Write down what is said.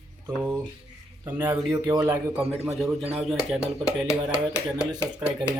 તો તમને આ વિડીયો કેવો લાગ્યો કમેન્ટમાં જરૂર જણાવજો અને ચેનલ પર પહેલી વાર આવે તો ચેનલને સબસ્ક્રાઈબ કરી.